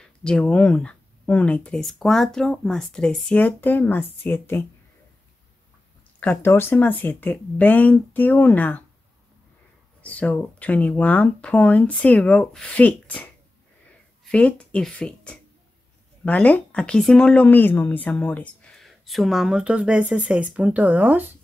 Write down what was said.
Llevo una. 1 y 3, 4, más 3, 7, más 7, 14, más 7, 21. So, 21.0 feet. Feet y feet. ¿Vale? Aquí hicimos lo mismo, mis amores. Sumamos dos veces 6.2.